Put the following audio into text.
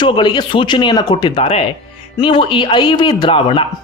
ಗಳಿಗೆ ಸೂಚನೆಯನ್ನು ಕೊಟ್ಟಿದ್ದಾರೆ. ನೀವು ಈ IV ದ್ರಾವಣ.